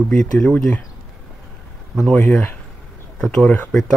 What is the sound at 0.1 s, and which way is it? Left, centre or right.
Speech, centre.